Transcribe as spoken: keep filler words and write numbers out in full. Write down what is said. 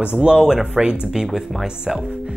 Was low and afraid to be with myself.